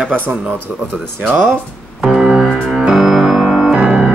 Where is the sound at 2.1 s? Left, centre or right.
Centre.